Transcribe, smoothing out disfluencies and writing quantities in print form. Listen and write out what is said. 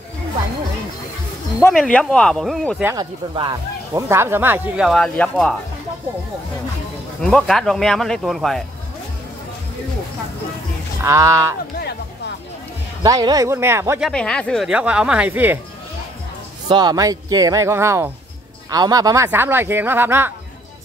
บ่แม่นเหลี่ยมอ้อบ่ คืองูแสงอาทิตย์เพิ่นว่า ผมถามสมาชิกแล้วว่าเหลี่ยมอ้อ มันบ่กัดดอกแม่มันเลยโตนข่อย ได้เลยคุณแม่ บ่จะไปหาซื้อ เดี๋ยวข่อยเอามาให้ฟรี ซ้อไม้เจ้ไม้ของเฮา เอามาประมาณ 300 เข่งเนาะครับเนาะ